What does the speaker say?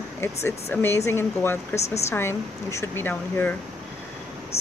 It's amazing in Goa. Christmas time, you should be down here.